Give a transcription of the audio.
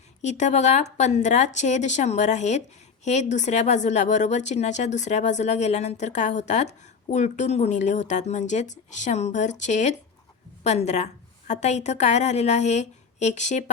इथं बघा 15/100 आहेत. हे दुसऱ्या बाजूला बरोबर चिन्हाच्या दुसऱ्या बाजूला गेल्यानंतर काय होतात? उलटून गुणिले होतात, म्हणजेच 100/15. आता इथं काय राहिलेलं आहे? 105.